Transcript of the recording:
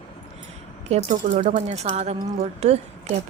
கேப்பக்கூழோட கொஞ்சம் சாதமும் போட்டு.